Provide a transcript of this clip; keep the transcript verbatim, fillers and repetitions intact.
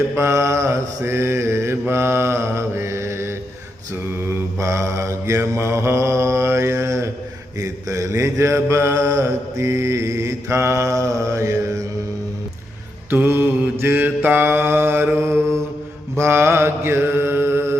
પાસે ભાવે, સુભાગ્યમાં હોય એટલી જ ભક્તિ થાય. તું જ તારો ભાગ્ય.